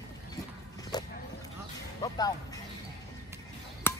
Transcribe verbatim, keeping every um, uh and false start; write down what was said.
Bóp công.